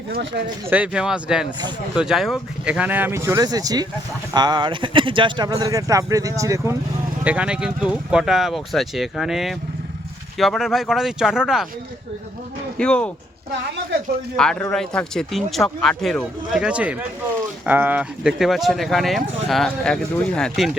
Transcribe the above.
সেই famous dance. তো যাই হোক, এখানে আমি চলে এসেছি আর জাস্ট আপনাদেরকে একটা আপডেট দিচ্ছি। দেখুন এখানে কিন্তু কটা বক্স আছে। এখানে কি অপারেটর ভাই কটা দিচ্ছ? 18টা? কি গো, 18টাই থাকছে, 3 6 18, ঠিক আছে। দেখতে পাচ্ছেন এখানে 1 2, হ্যাঁ তিনটে।